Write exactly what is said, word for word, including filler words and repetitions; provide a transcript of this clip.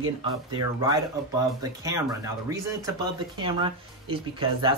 Up there right above the camera. Now, the reason it's above the camera is because that's